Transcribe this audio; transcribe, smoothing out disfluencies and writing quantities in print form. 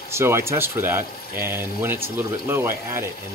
So I test for that, and when it's a little bit low, I add it. And